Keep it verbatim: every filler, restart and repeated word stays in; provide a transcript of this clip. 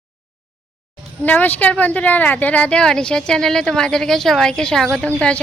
নমস্কার বন্ধুরা, রাধে রাধে। অনিশার চ্যানেলে তোমাদেরকে সবাইকে স্বাগতম।